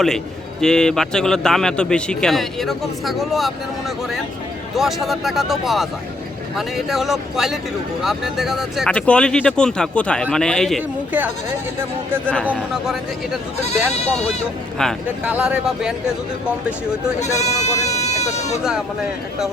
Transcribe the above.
বলে যে বাচ্চাগুলোর দাম এত বেশি কেন? হ্যাঁ, এরকম ছাগলও আপনার মনে করেন 10,000 টাকা তো পাওয়া যায়। মানে এটা হলো কোয়ালিটির উপর। আপনার দেখা যাচ্ছে আচ্ছা, কোয়ালিটিটা কোথায়? মানে এই যে quality মুখে আছে, এটা মুখে যেরকম মনে করেন যে এটা যদি ব্যান্ড কম হইতো, এটা কালারে বা ব্যান্ডে যদি কম বেশি হইতো, এটা মনে করেন একটা সোজা মানে একটা।